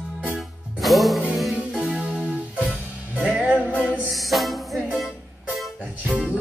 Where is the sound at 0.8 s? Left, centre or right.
Centre.